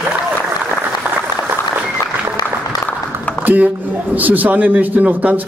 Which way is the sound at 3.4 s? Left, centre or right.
Right.